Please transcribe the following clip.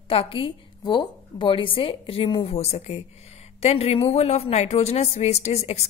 ताकि वो बॉडी से रिमूव हो सके। Then removal of nitrogenous waste is.